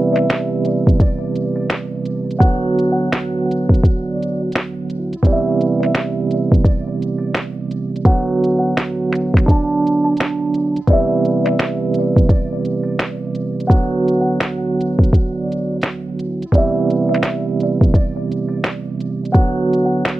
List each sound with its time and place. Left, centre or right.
0.1 s music: centre
2.3 s music: centre
5.4 s music: centre
8.0 s music: centre
13.7 s music: centre
16.5 s music: centre
19.3 s music: centre